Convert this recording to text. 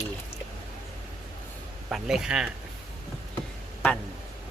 ปั่นเลข5ปั่น